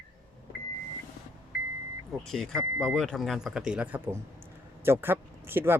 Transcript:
โอเคครับ blower ทำงานปกติแล้วครับผม จบครับ คิดว่า